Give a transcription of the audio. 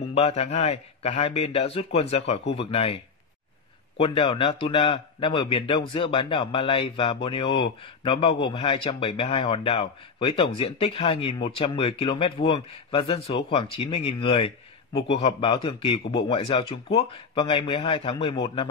Mùng 3 tháng 2, cả hai bên đã rút quân ra khỏi khu vực này. Quần đảo Natuna nằm ở Biển Đông giữa bán đảo Malay và Borneo. Nó bao gồm 272 hòn đảo với tổng diện tích 2.110 km² và dân số khoảng 90.000 người. Một cuộc họp báo thường kỳ của Bộ Ngoại giao Trung Quốc vào ngày 12 tháng 11 năm